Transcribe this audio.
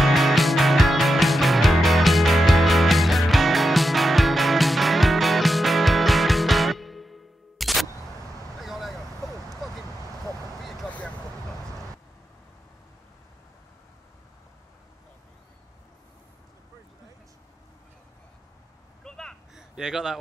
Hang on, hang on. Oh, fucking proper. Put your club down properly. Got that? Yeah, got that.